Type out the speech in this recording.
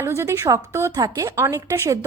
আলু যদি শক্তও থাকে অনেকটা সেদ্ধ।